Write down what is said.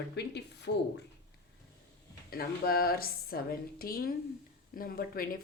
24, number 17, number 20.